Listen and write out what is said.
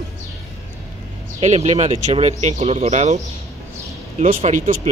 El emblema de Chevrolet en color dorado, los faritos.